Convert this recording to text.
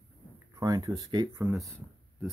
Trying to escape from this.